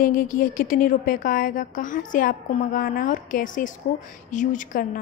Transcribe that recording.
देंगे कि यह कितने रुपए का आएगा, कहाँ से आपको मंगाना है और कैसे इसको यूज करना।